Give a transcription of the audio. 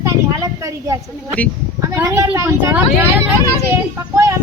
રસ્તાની હાલત કરી ગયા છે. અમે નગરપાલિકાને જાણ કરી છે, પણ કોઈ.